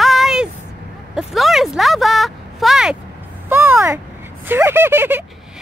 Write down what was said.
Guys, the floor is lava. 5, 4, 3.